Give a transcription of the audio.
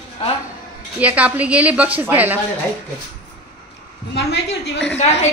एक आपली गेली बक्षीस घ्यायला. तुम्हाला माहिती होती. काय?